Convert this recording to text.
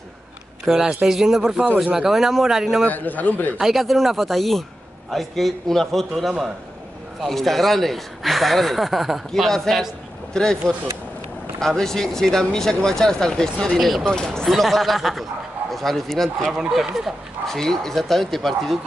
Pero la estáis viendo, por favor, si me acabo de enamorar y no me... Nos alumbres. Hay que hacer una foto allí. Hay que una foto nada más. Instagrames, Instagrames. Quiero hacer tres fotos. A ver si dan misa que va a echar hasta el vestido de dinero. Tú no jodas las fotos. Es alucinante. Más bonita que esta. Sí, exactamente, Partiduki.